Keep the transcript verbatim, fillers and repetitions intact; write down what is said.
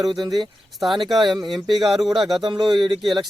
జరుగుతుంది. స్థానిక ఎంపీ గారు కూడా గతంలో వీడికి ఎలక్షన్.